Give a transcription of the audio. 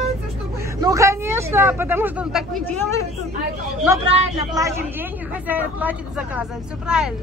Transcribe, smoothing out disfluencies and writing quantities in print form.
Ну, конечно, потому что он так не делает. Но правильно, платим деньги, хозяин платит, заказываем. Все правильно.